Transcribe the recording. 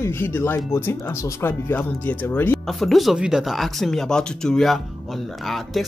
You hit the like button and subscribe if you haven't yet already. And for those of you that are asking me about tutorial on text